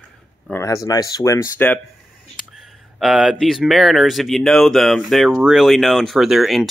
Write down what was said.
It has a nice swim step. These Mariners, if you know them, they're really known for their